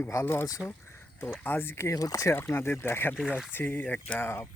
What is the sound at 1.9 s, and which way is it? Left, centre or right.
Speech, left.